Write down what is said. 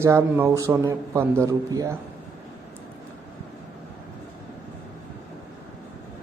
915 રૂપિયા.